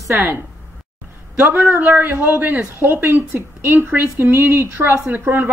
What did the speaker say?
Governor Larry Hogan is hoping to increase community trust in the coronavirus.